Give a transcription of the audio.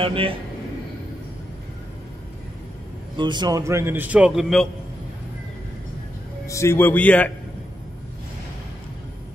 Down there. Little Sean drinking his chocolate milk. See where we at.